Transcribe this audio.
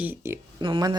І, ну, у мене.